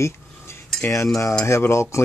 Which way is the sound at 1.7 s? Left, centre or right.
Left.